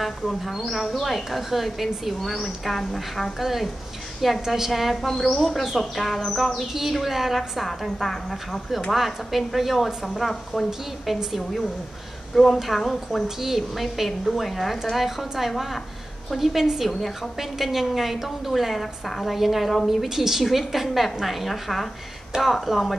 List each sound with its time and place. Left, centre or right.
0.0 s a woman's voice: centre
3.3 s a woman's voice: centre
5.0 s a woman's voice: centre
11.1 s a woman's voice: centre
12.5 s a woman's voice: centre